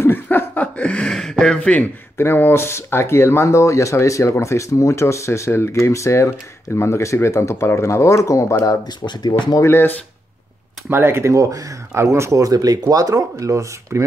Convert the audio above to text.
En fin, tenemos aquí el mando, ya sabéis, ya lo conocéis muchos, es el GameSir, el mando que sirve tanto para ordenador como para dispositivos móviles. Vale, aquí tengo algunos juegos de Play 4, los primeros.